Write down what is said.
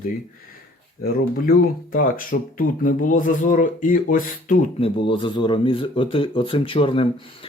Роблю так, щоб тут не було зазору і ось тут не було зазору між оцим чорним.